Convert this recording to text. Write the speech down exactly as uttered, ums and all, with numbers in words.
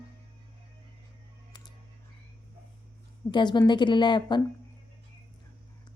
Gas बंद केलेला आहे आपण.